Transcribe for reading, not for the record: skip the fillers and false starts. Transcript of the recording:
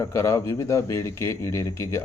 ವಿವಿಧ ಬೇಡಿಕೆ ಈಡೇರಿಕೆಗೆ.